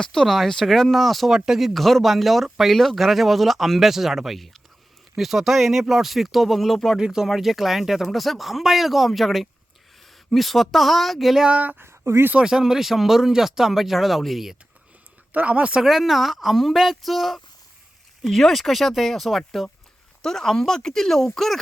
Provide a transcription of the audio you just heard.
असतो ना, हे सगळ्यांना असं वाटतं की घर बांधल्यावर पहिलं घराच्या बाजूला आंब्याचं झाड पाहिजे. मी स्वतः NA plots विकतो, बंगलो प्लॉट विकतो. माझे जे क्लायंट आहेत म्हणतात, साहेब, आंबा येईल का हो आमच्याकडे? मी स्वतः गेल्या 20 वर्षांमध्ये 100हून जास्त आंब्याची झाडं लावलेली आहेत. तर आम्हा सगळ्यांना आंब्याचं यश कशात आहे असं वाटतं, तर आंबा किती लवकर.